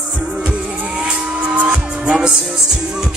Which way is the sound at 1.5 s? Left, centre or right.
Right.